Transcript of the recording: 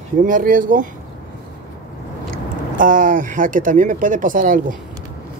Yo me arriesgo a que también me puede pasar algo.